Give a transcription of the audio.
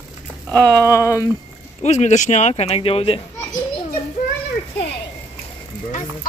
Uzmi dežnjaka negdje ovdje. You need the Burger King.